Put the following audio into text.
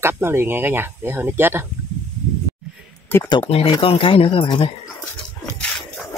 Cấp nó liền nghe cả nhà, để hơi nó chết á. Tiếp tục ngay đây có một cái nữa các bạn ơi.